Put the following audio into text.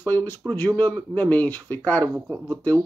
Explodiu minha mente. Falei, cara, eu vou ter